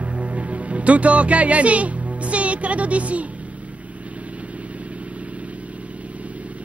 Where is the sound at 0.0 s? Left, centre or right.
Right.